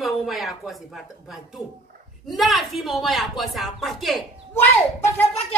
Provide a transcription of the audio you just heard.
Wo ma yakɔsi bato. N naxa fima wo ma yakɔsi a paquet. Ouais, paquet, paquet.